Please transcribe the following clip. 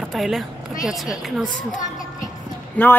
Ele, per piacere, che non si sente. No,